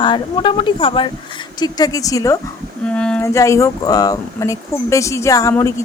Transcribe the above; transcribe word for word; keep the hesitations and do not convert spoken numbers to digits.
আর মোটামুটি খাবার ঠিকঠাকই ছিল। যাই হোক, মানে খুব বেশি যে আহামরি।